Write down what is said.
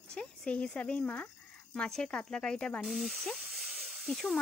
সেই হিসাবেই মা মাছের কাতলা কারিটা বানিয়ে নিচ্ছে। কিছু।